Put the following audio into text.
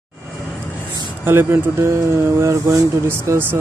Hello everyone, today we are going to discuss